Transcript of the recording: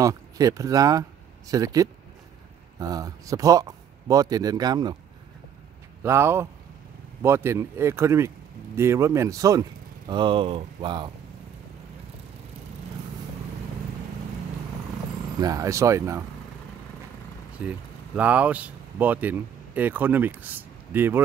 ເຂດພັດທະນາເສດຖະກິດສະເພາະບໍ່ເຕັນແດນງາມເນາະ Lao Boten Economic Development Zone. Oh, wow. Now I saw it now. See, Laos Boten Economic Development.